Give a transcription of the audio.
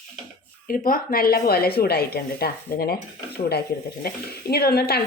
ഇതിപ്പോൾ നല്ല പോലെ ചൂടായിട്ടുണ്ട് കേട്ടോ. ഇതിങ്ങനെ ചൂടാക്കി എടുത്തിട്ടുണ്ട്. ഇനി ഇതൊന്ന്.